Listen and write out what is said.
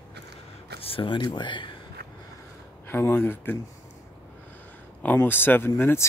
So anyway, how long have I been? Almost 7 minutes.